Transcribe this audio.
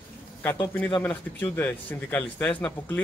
Κατόπιν είδαμε να χτυπιούνται συνδικαλιστές, να αποκλείονται.